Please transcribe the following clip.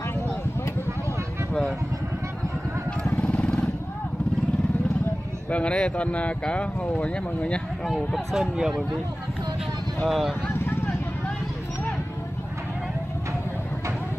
Vâng. Vâng, ở đây toàn là cá hồ nhé mọi người nhé. Cá hồ Cẩm Sơn nhiều bởi vì.